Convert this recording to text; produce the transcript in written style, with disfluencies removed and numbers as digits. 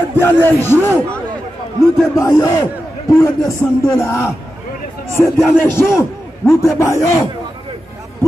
Dènye jou nou te ba yo pou yo desann dola a. Se dènye jou nou te ba yo.